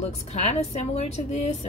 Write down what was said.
Looks kind of similar to this.